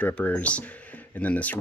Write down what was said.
Strippers, and then this